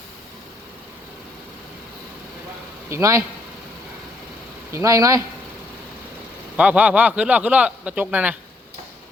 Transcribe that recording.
อีกหน่อย อีกหน่อย อีกหน่อย พอ พอ พอ ขึ้นล้อ ขึ้นล้อ กระจกนั่นนะ